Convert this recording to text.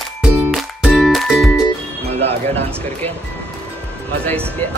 मज़ा आ गया डांस करके। मज़ा इसलिए।